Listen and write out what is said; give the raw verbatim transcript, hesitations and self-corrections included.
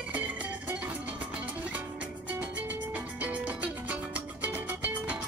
(no speech)